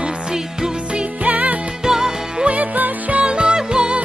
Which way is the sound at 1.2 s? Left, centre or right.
Right.